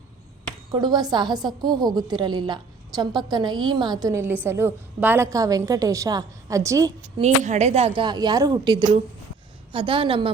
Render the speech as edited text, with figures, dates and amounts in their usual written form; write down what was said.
ಕೊಡುವ ಸಾಹಸಕ್ಕೂ ಹೋಗುತ್ತಿರಲಿಲ್ಲ. ಚಂಪಕ್ಕನ ಈ ಮಾತು ನಿಲ್ಲಿಸಲು ಬಾಲಕ ವೆಂಕಟೇಶ, "ಅಜ್ಜಿ, ನೀ ಹಡೆದಾಗ ಯಾರು ಹುಟ್ಟಿದ್ರು? ಅದಾ ನಮ್ಮ.